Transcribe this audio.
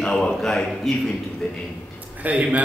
Our guide even to the end. Amen.